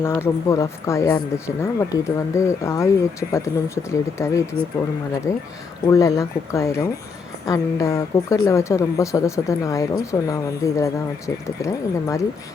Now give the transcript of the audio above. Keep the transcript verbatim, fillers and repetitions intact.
ரொம்ப ரஃப் காயாக இருந்துச்சுன்னா. பட் இது வந்து ஆவி வச்சு பத்து நிமிஷத்தில் எடுத்தாவே இதுவே போதுமானது. உள்ளெல்லாம் குக் ஆயிரும். அண்ட் குக்கரில் வச்சா ரொம்ப சொத சொதன்னு ஆயிரும். ஸோ நான் வந்து இதில் தான் வச்சு எடுத்துக்கிறேன். இந்த மாதிரி.